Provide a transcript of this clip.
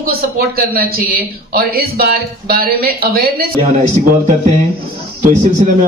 को सपोर्ट करना चाहिए और इस बारे में अवेयरनेस। इस्तकबाल करते हैं। तो इस सिलसिले में।